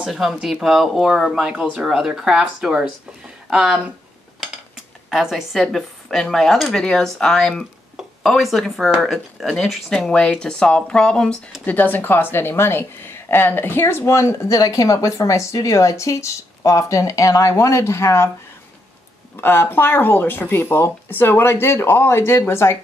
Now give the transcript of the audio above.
At Home Depot or Michael's or other craft stores. As I said in my other videos, I'm always looking for an interesting way to solve problems that doesn't cost any money. And here's one that I came up with for my studio. I teach often, and I wanted to have plier holders for people. So what I did, all I did was I